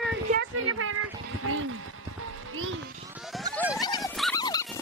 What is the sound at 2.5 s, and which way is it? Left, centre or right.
Music, right.